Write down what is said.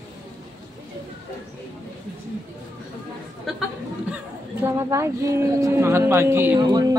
Selamat pagi. Semangat pagi, Ibu.